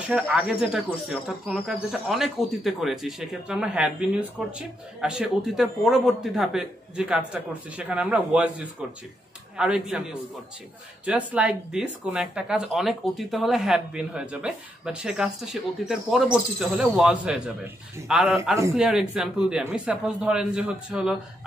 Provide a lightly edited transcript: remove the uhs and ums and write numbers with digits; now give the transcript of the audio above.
আগে যেটা করছি, অর্থাৎ কোনো কাজ যেটা অনেক অতীতে করেছি, সেক্ষেত্রে আমরা had been use করছি, আর সে অতীতের পরবর্তী ধাপে যে কাজটা করছি সেখানে আমরা ওয়াজ ইউজ করছি। আরো এক্সাম্পল করছি, just like this, কোন একটা কাজ অনেক অতীতে হলে হ্যাড বিন হয়ে যাবে, বাট সে কাজটা সে অতীতের পরবর্তীতে হলে ওয়াজ হয়ে যাবে। আর আরো ক্লিয়ার এক্সাম্পল দিই আমি। সাপোজ ধরেন যে হচ্ছে হলো